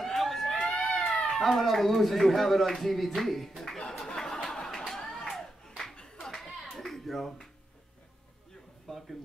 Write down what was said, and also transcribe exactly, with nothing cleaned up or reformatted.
How about all the losers who have it on D V D? There you go. Fucking.